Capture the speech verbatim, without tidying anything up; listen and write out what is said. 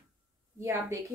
ये आप देखें।